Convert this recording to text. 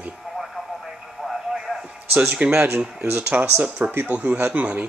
So as you can imagine, it was a toss-up for people who had money.